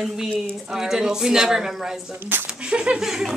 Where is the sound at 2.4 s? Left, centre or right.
Centre.